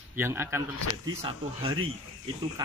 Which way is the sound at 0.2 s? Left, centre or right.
Centre.